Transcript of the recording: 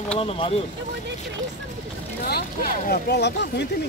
Lá no Mario? Eu olhei três, sabe? Não, cara. Ah, pra lá tá ruim, tem.